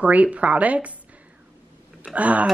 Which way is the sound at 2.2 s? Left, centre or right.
Right.